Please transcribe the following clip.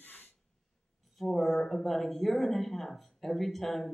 For about a year and a half, every time